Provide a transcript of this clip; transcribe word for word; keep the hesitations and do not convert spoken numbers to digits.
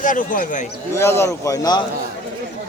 দুই হাজারও কয় না?